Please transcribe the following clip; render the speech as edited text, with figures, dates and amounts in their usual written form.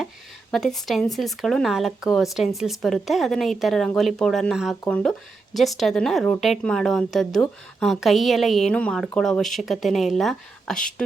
ಮತ್ತು ಸ್ಟೆನ್ಸಿಲ್ಸ್ಗಳು 4 ಸ್ಟೆನ್ಸಿಲ್ಸ್ ಬರುತ್ತೆ. ಅದನ್ನು ಈ ಥರ ರಂಗೋಲಿ ಪೌಡರ್ನ ಹಾಕ್ಕೊಂಡು ಜಸ್ಟ್ ಅದನ್ನು ರೊಟೇಟ್ ಮಾಡುವಂಥದ್ದು. ಕೈಯೆಲ್ಲ ಏನೂ ಮಾಡ್ಕೊಳ್ಳೋ ಅವಶ್ಯಕತೆಯೇ ಇಲ್ಲ, ಅಷ್ಟು.